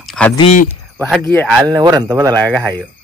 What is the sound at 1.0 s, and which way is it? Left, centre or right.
Speech, centre.